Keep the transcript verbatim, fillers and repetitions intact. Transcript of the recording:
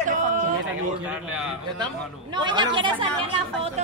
No, ella quiere salir en la foto.